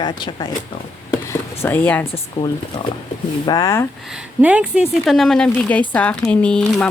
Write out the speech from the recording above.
At saka ito. So, ayan, sa school to. Diba? Next is ito naman ang bigay sa akin ni Ma'am.